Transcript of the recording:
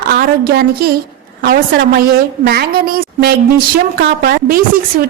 ఆరోగ్యానికి అవసరమయ్యే manganese, magnesium, copper, B6.